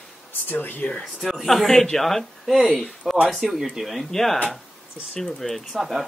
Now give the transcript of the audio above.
Still here. Still here. Oh, hey, John. Hey. Oh, I see what you're doing. Yeah. It's a super bridge. It's not that